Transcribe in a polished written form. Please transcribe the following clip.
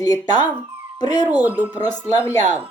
Літав, природу прославляв.